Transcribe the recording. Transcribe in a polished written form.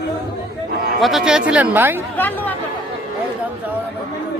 কত চেয়েছিলেন ভাই?